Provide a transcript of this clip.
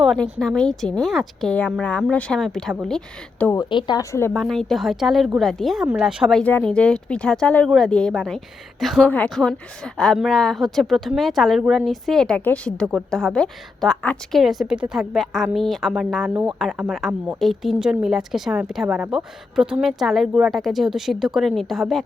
অনেক নামেই চিনে। আজকে আমরা আমরা সেমাই পিঠা বলি। তো এটা আসলে বানাইতে হয় চালের গুঁড়া দিয়ে। আমরা সবাই জানি যে পিঠা চালের গুঁড়া দিয়েই বানাই। তো এখন আমরা হচ্ছে প্রথমে চালের গুঁড়া নিচ্ছি, এটাকে সিদ্ধ করতে হবে। তো আজকের রেসিপিতে থাকবে আমি, আমার নানু আর আমার আম্মু, এই তিনজন মিলে আজকে সেমাই পিঠা বানাবো। প্রথমে চালের গুঁড়াটাকে যেহেতু সিদ্ধ করে নিতে হবে,